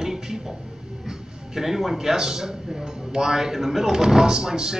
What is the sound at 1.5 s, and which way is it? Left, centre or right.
Speech, centre.